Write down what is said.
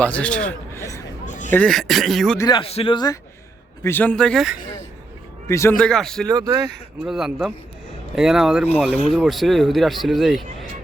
Bus station. এই যে ইহুদিরা আসছিল যে পিছন থেকে আসছিল, তো আমরা জানতাম এখানে আমাদের মোয়াল্লেম হুজুর বসছিল, ইহুদিরা আসছিল যে।